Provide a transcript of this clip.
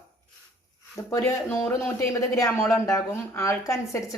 ഇതിപ്പോൾ ഒരു 100-150 ഗ്രാമോളം ഉണ്ടാകും. ആൾക്കനുസരിച്ച്.